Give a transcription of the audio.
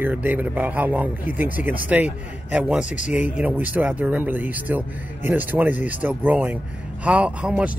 Here, David, about how long he thinks he can stay at 168. You know, we still have to remember that he's still in his 20s. He's still growing. How much